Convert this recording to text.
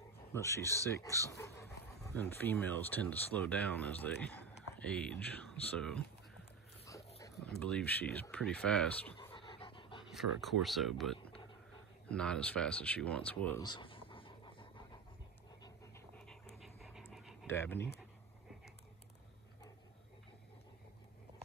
But she's 6, and females tend to slow down as they age, so I believe she's pretty fast for a Corso, but not as fast as she once was. Dabney.